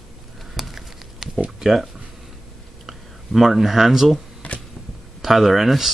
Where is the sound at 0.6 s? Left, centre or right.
Centre.